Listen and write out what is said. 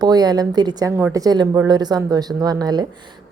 പോയാലും തിരിച്ചങ്ങോട്ട് ചെല്ലുമ്പോഴുള്ളൊരു സന്തോഷം എന്ന് പറഞ്ഞാൽ.